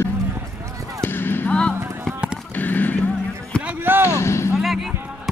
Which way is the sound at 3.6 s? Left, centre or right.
Right.